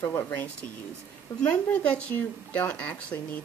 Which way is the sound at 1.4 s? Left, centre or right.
Centre.